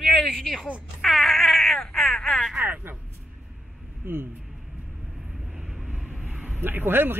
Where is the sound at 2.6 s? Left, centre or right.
Right.